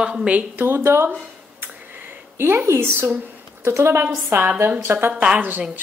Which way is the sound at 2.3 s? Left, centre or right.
Right.